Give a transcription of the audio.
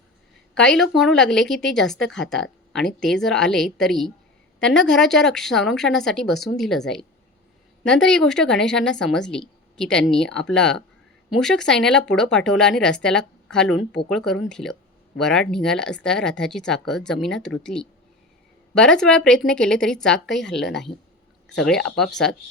काही लोक म्हणू लागले की ते जास्त खातात आणि ते जर आले तरी त्यांना घराच्या संरक्षणासाठी बसवून दिलं जाईल. नंतर ही गोष्ट गणेशांना समजली की त्यांनी आपला मूषक सैन्याला पुढं पाठवलं आणि रस्त्याला खालून पोकळ करून दिलं. वऱ्हाड निघाला असता रथाची चाकं जमिनात रुतली. बराच वेळा प्रयत्न केले तरी चाक काही हललं नाही. सगळे आपापसात.